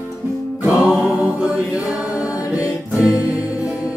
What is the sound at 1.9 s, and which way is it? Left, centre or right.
A capella, centre.